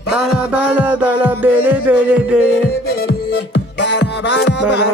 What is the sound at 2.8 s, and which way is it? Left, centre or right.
Music, left.